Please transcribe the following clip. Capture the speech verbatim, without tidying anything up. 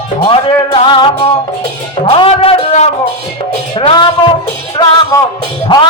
Hare Ram Hare Ram Ram Ram.